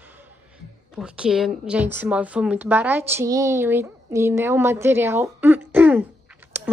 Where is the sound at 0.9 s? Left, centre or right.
Centre.